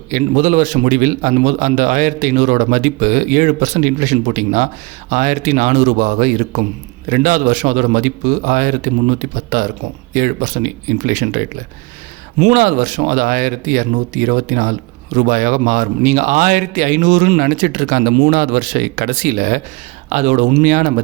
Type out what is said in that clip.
முதல் வருஷம் முடிவில் அந்த 1500ஓட மதிப்பு 7% இன்ஃப்ளேஷன் போட்டிங்கன்னா 1400 ரூபாக இருக்கும். ரெண்டாவது வருஷம் அதோட மதிப்பு 1310ஆக இருக்கும் 7% இன்ஃப்ளேஷன் ரேட்டில். மூணாவது வருஷம் அது 1224 ரூபாயாக மாறும். நீங்கள் 1500ன்னு நினச்சிட்டு இருக்க அந்த மூணாவது வருஷ கடைசியில் அதோட உண்மையான மதிப்பு.